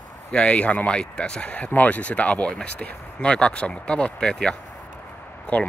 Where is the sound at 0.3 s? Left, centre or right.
Left.